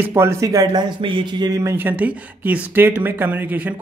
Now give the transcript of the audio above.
इस policy guidelines में ये चीज़ें भी मेंशन थी कि स्टेट में कम्युनिकेशन।